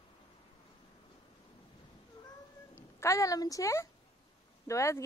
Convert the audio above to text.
काय झालं म्हणजे डोळ्यात?